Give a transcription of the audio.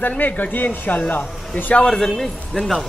زلمی ګټي انشاءالله. پېښور زلمی زنده.